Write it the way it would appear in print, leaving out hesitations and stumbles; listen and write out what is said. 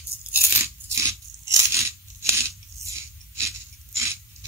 (no speech)